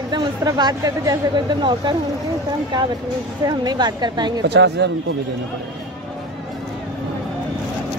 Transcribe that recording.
एकदम उस तरह बात करते जैसे कोई एकदम नौकर हूँ उनके, उस तरह हम क्या बताएं, उससे हम नहीं बात कर पाएंगे। 50,000 उनको भी देना पड़ेगा।